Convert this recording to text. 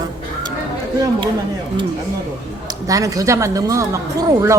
그냥 먹을만 해요. 안 넣어도. 나는 겨자만 넣으면 막 코로 올라와.